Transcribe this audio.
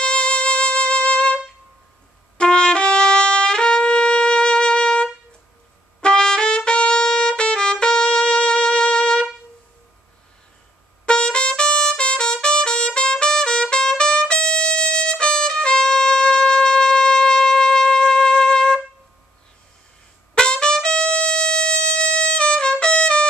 (no speech)